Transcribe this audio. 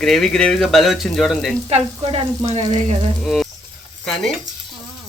Gravy గ్రేవీగా భలే వచ్చింది చూడండి. కలుపుకోవడానికి మరి అదే కదా. కానీ.